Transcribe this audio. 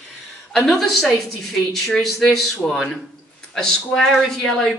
Another safety feature is this one. A square of yellow